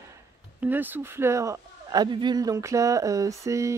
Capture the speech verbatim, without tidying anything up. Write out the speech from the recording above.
Le souffleur à bubule, donc là, euh, c'est